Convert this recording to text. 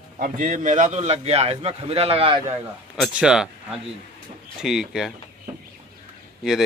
अब ये मैदा तो लग गया है, इसमें खमीरा लगाया जाएगा। अच्छा। हाँ जी। ठीक है। ये।